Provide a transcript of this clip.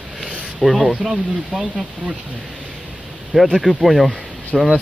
Ой, Сразу говорю, палка прочная. Я так и понял, что она.